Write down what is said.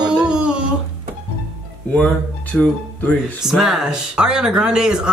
Grande. 1, 2, 3, smash. Smash. Ariana Grande is